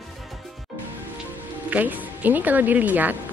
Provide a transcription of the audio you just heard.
Guys, ini kalau dilihat